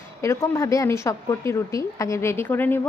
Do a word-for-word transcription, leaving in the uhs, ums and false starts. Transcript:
এরকমভাবে আমি সবকটি রুটি আগে রেডি করে নিব।